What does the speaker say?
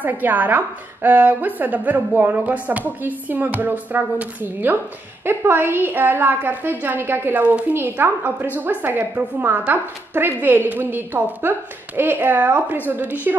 Chiara, questo è davvero buono, costa pochissimo e ve lo straconsiglio. E poi la carta igienica che l'avevo finita, ho preso questa che è profumata, 3 veli, quindi top, e ho preso 12.